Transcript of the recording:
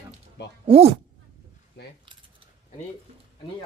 บอก อู้ ไหน อันนี้